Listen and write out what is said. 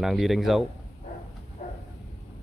Đang đi đánh dấu.